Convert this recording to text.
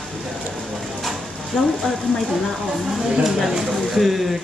แล้วทำไมถึงลาออกนะคะยืนยัน คือ